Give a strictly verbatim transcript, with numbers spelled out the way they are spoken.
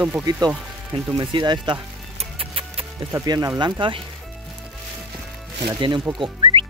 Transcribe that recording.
Un poquito entumecida esta, esta pierna blanca, ¿ve? Se la tiene un poco.